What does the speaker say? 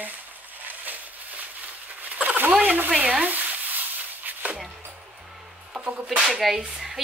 Uy, ano ba yan? Yan. Papagupit siya, guys.